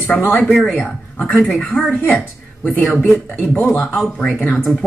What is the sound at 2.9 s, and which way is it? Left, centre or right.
Speech, centre.